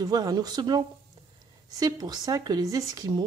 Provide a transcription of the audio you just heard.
De voir un ours blanc. C'est pour ça que les Esquimaux